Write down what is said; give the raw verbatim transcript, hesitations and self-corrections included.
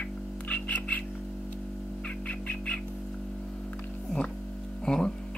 Ora.